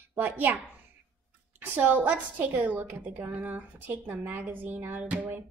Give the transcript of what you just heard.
But yeah, so let's take a look at the gun. Take the magazine out of the way.